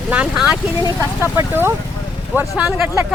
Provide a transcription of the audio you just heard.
ನಾನು ಹಾಕಿದ್ದೀನಿ ಕಷ್ಟಪಟ್ಟು ವರ್ಷಾನುಗಟ್ಲೆ.